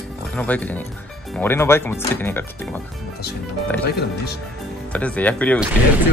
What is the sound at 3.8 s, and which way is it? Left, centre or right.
Speech, left.